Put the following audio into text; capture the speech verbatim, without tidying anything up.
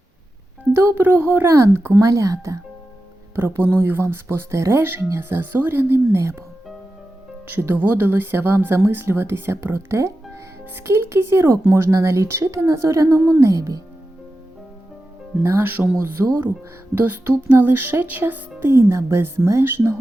Доброго ранку, малята! Пропоную вам спостереження за зоряним небом. Чи доводилося вам замислюватися про те, скільки зірок можна налічити на зоряному небі? Нашому зору доступна лише частина безмежного.